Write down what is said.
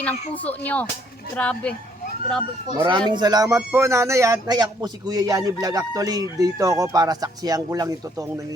Ng puso nyo. Grabe. Grabe po, Maraming salamat po, nanay. At nay, ako po si Kuya Yani Vlog. Actually, dito ako para saksihan ko lang yung totoong nangyayari.